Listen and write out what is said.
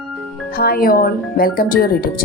Hi all, welcome to your YouTube.